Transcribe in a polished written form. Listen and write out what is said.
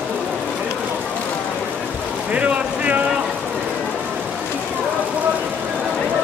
내려와 주세요.